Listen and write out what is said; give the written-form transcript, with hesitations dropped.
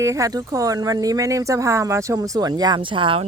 ค่ะทุกคนวันนี้แม่นิ่มจะพามาชมสวนยามเช้า